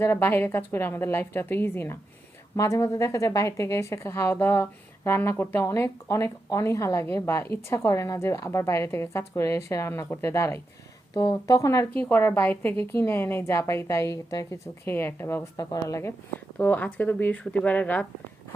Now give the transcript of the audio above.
যারা বাইরে কাজ করে আমাদের লাইফটা তো ইজি না। মাঝে মধ্যে দেখা যায় বাইরে থেকে এসে খাওয়া দাওয়া রান্না করতে অনেক অনেক অনীহা লাগে বা ইচ্ছা করে না যে আবার বাইরে থেকে কাজ করে এসে রান্না করতে দাঁড়াই। তো তখন আর কি করার, বাইরে থেকে কিনে এনে যা পাই তাই একটা কিছু খেয়ে একটা ব্যবস্থা করা লাগে। তো আজকে তো বৃহস্পতিবারের রাত।